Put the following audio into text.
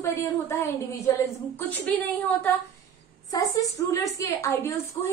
Superior होता है, individualism कुछ भी नहीं होता। फैसिस्ट रूलर्स के आइडियल्स को ही।